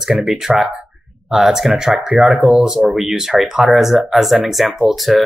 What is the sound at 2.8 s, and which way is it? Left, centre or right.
Speech, right.